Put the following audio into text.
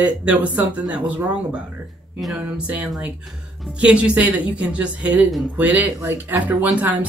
There was something that was wrong about her. You know what I'm saying? Like, can't you say that you can just hit it and quit it? Like, after one time.